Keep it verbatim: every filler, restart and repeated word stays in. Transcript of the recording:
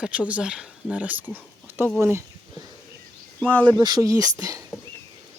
Качок зараз на разку. Ото б вони мали би що їсти.